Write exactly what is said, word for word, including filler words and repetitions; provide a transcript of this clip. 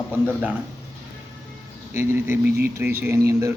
પંદર દાણા. એ જ રીતે બીજી ટ્રે છે, એની અંદર.